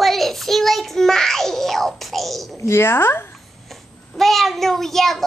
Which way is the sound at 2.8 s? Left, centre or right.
Left.